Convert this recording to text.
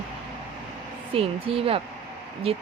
สิ่งที่แบบ ยึด